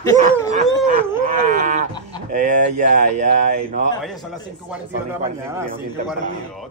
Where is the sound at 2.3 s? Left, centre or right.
Right.